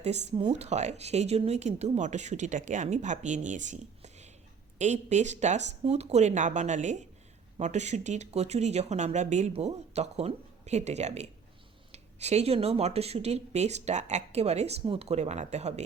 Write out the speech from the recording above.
Smooth হয় সেই জন্যই কিন্তু মটরশুঁটিটাকে আমি ভাপিয়ে নিয়েছি। এই পেস্টটা স্মুথ করে না বানালে মটরশুঁটির কচুরি যখন আমরা বেলবো তখন ফেটে যাবে। সেই জন্য মটরশুঁটির পেস্টটা একেবারে স্মুথ করে বানাতে হবে।